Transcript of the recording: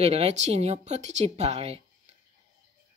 Il re cigno partecipare.